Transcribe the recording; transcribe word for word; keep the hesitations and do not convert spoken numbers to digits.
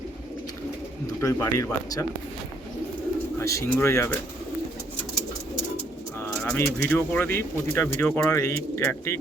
দুটোই বাড়ির বাচ্চা, আর সিঙ্গুরে যাবে। আর আমি ভিডিও করে দিই, প্রতিটা ভিডিও করার এই একটি।